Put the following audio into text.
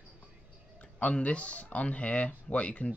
On here, what you can